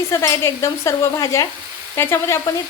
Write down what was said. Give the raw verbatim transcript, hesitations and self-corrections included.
दिसत आहेत एकदम सर्व भाज्या. त्याच्यामध्ये आपण हे.